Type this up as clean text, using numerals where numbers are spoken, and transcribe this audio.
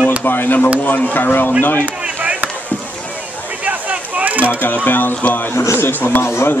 Was by number 1, Kyrell Knight. Knocked out of bounds by number 6, Lamont Weathers.